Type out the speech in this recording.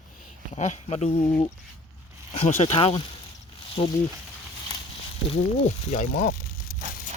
อ๋อมาดู หัวไชเท้ากัน โนบู โอ้โหใหญ่มาก